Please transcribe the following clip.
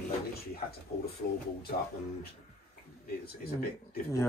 They literally had to pull the floorboards up, and it's a bit difficult.